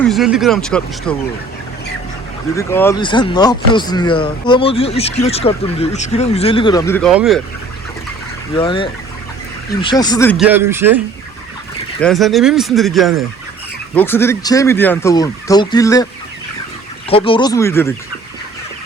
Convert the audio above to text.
150 gram çıkartmış tavuğu. Dedik abi sen ne yapıyorsun ya? Ama diyor 3 kilo çıkarttım diyor. 3 kilo 150 gram dedik abi. Yani imkansız dedik yani bir şey. Yani sen emin misin dedik yani. Yoksa dedik şey miydi yani tavuğun? Tavuk değil de komple horoz muydu dedik.